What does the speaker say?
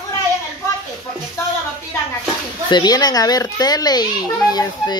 En el bote, porque todo lo tiran aquí. Se vienen a ver tele y.